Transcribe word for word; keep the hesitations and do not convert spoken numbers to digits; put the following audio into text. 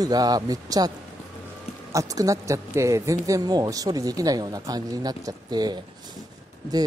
がめっちゃ熱くなっちゃって、全然もう処理できないような感じになっちゃって、で。